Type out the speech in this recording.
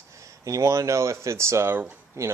And you want to know if it's